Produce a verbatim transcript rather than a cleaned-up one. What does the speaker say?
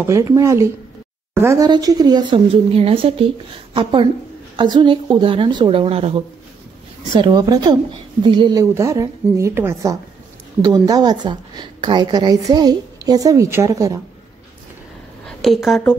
Chocolate मिळाली. भागाकाराची क्रिया समजून घेण्यासाठी आपण अजून एक उदाहरण सोडवणार आहोत. सर्वप्रथम दिलेले उदाहरण नीट वाचा, दोनदा वाचा, काय करायचे आहे याचा विचार करा. एका टोपलीत.